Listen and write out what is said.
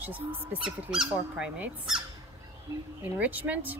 Which is specifically for primates. Enrichment,